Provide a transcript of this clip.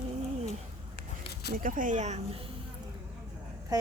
นี่ก็พยายาม